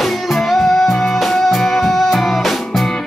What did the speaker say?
Belong.